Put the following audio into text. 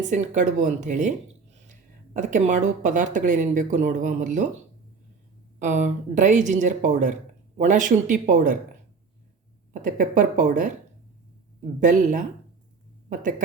ಮೆಣಸಿನ ಕಡುಬು ಅಂಥೇಳಿ. ಅದಕ್ಕೆ ಮಾಡುವ ಪದಾರ್ಥಗಳೇನೇನು ಬೇಕು ನೋಡುವ. ಮೊದಲು dry ginger powder, ಒಣ ಶುಂಠಿ ಪೌಡರ್, ಮತ್ತು ಪೆಪ್ಪರ್ ಪೌಡರ್, ಬೆಲ್ಲ ಮತ್ತು.